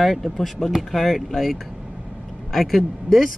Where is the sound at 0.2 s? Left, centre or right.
Centre.